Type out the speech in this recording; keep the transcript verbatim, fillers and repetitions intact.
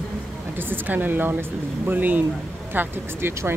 And this is kind of lawless bullying tactics they're trying.